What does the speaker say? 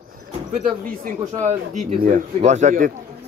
Pyete visin kush a diti. Mirë, vazhda ditë.